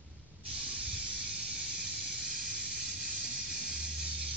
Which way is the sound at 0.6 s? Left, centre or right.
Right.